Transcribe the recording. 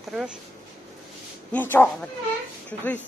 Трешь? Ничего, что за.